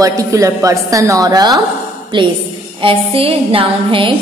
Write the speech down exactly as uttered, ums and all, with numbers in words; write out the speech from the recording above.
Particular person or a place. ऐसे noun है।